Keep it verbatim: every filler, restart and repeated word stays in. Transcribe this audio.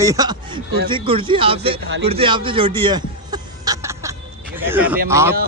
कुर्सी कुर्सी आपसे कुर्सी आपसे छोटी है। आप।